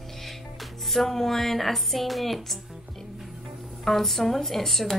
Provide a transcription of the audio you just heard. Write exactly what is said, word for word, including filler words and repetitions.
Someone, I seen it on someone's Instagram.